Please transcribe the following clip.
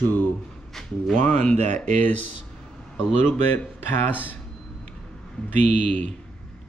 To one that is a little bit past the